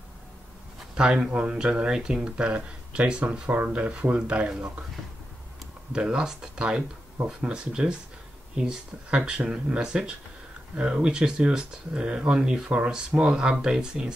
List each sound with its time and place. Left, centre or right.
0.9 s speech: centre
5.9 s speech: centre